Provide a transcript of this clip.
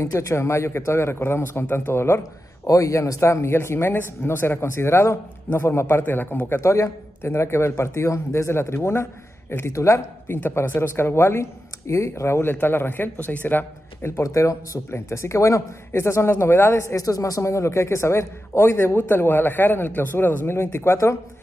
28 de mayo, que todavía recordamos con tanto dolor. Hoy ya no está Miguel Jiménez, no será considerado, no forma parte de la convocatoria, tendrá que ver el partido desde la tribuna. El titular pinta para ser Oscar Whalley y Raúl El Tala Rangel, pues ahí será el portero suplente. Así que bueno, estas son las novedades, esto es más o menos lo que hay que saber. Hoy debuta el Guadalajara en el Clausura 2024.